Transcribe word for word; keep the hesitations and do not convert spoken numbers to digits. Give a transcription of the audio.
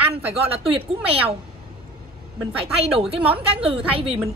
Ăn phải gọi là tuyệt cú mèo. Mình phải thay đổi cái món cá ngừ, thay vì mình.